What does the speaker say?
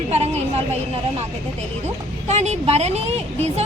పరంగా ఇన్వాల్వ్ అయి ఉన్నారో నాకైతే తెలియదు. కానీ భరణి డిజర్వ్.